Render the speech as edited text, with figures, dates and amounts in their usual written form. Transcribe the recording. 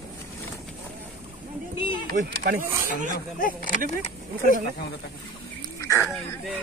Oi, pani.